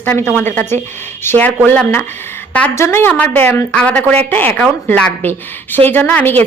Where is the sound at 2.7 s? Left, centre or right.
Left.